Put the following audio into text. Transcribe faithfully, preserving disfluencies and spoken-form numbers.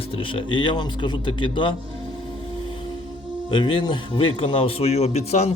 швидше. І я вам скажу таки, да, він виконав свою обіцянку.